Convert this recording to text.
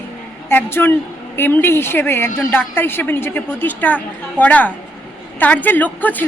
একজন এমডি হিসেবে, একজন ডাক্তার হিসেবে নিজেকে প্রতিষ্ঠা করা তার যে লক্ষ্য ছিল।